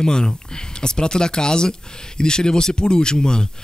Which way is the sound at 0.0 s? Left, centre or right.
Left.